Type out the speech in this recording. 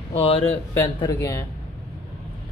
और पैंथर के हैं।